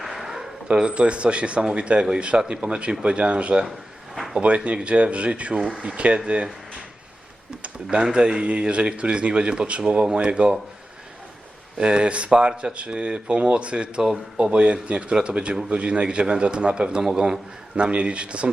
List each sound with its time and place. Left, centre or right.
0.0 s a sound: centre
0.7 s speech: right
4.1 s a sound: centre
4.4 s speech: right
7.6 s speech: right
11.8 s speech: right